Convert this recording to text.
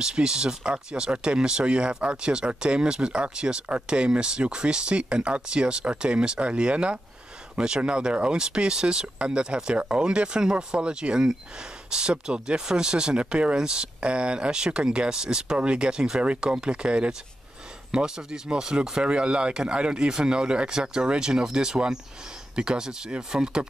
Species of Actias artemis. So you have Actias artemis, but Actias artemis sjoequisti and Actias artemis aliena, which are now their own species and that have their own different morphology and subtle differences in appearance. And as you can guess, it's probably getting very complicated. Most of these moths look very alike, and I don't even know the exact origin of this one, because it's from